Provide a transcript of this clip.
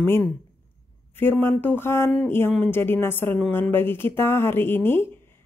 Amin. Firman Tuhan yang menjadi nas renungan bagi kita hari ini.